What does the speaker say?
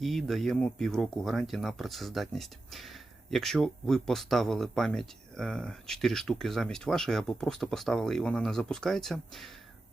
І даємо півроку гарантії на працездатність. Якщо ви поставили пам'ять 4 штуки замість вашої, або просто поставили і вона не запускається,